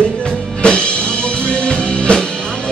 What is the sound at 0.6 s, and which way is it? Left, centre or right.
Music, left.